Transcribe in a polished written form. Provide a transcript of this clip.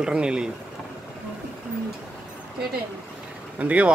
Filter నీళ్ళు. అందుకే.